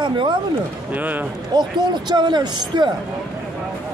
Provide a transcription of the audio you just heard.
Yo'q buni. Yo'q. Oq to'liqcha bilan uchta.